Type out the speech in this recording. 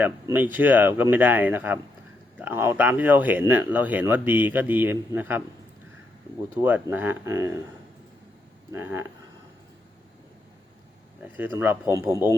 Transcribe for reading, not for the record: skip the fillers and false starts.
ไม่เชื่อก็ไม่ได้นะครับ เอาตามที่เราเห็นเน่ยเราเห็นว่าดีก็ดีนะครับ หลวงปู่ทวดนะฮะ นะฮะ แต่คือสำหรับผมองค์